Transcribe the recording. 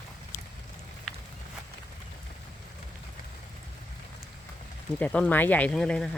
มีแต่ต้นไม้ใหญ่ทั้งนั้นเลยนะคะ